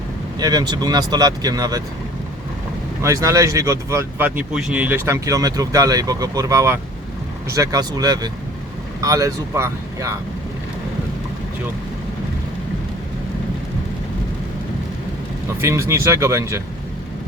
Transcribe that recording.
Nie wiem, czy był nastolatkiem nawet. No i znaleźli go 2 dni później, ileś tam kilometrów dalej, bo go porwała rzeka z ulewy. Ale zupa, ja. Ciu. No film z niczego będzie.